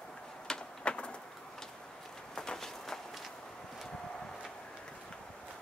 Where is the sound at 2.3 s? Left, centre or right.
Centre.